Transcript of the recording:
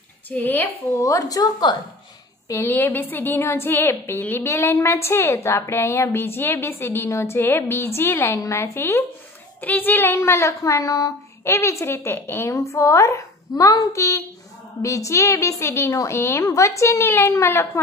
જે four joker. પેલી એબીસીડીનો જે પેલી બે લાઈનમાં છે, તો આપણે અહીંયા બીજી એબીસીડીનો જે બીજી લાઈનમાંથી ત્રીજી લાઈનમાં લખવાનો. એવી જ રીતે એમ ફોર મંકી, બીજી એબીસીડીનો એમ વચ્ચેની લાઈનમાં લખવાનો.